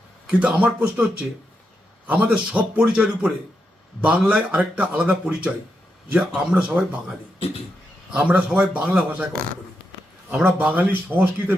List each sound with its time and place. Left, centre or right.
0.3 s speech: centre
2.0 s speech: centre
8.1 s speech: centre
10.4 s speech: centre